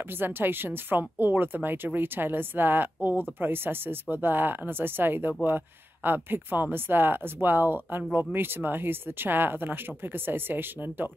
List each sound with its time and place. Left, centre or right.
0.2 s speech: right